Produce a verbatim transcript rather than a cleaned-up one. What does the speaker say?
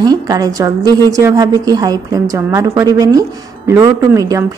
କାଳେ ଜଲ୍ଦି ହେଇଯିବ ଭାବିକି ହାଇ ଫ୍ଲେମ୍ ଜମାରୁ କରିବେନି, ଲୋ ଟୁ ମିଡ଼ିୟମ୍।